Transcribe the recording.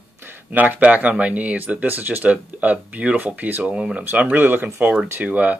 knocked back on my knees, that this is just a beautiful piece of aluminum. So I'm really looking forward to